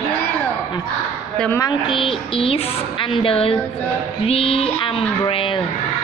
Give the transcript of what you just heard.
The monkey is under the umbrella.